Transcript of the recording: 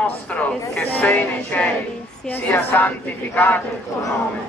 Nostro che sei nei cieli, sia santificato il tuo nome.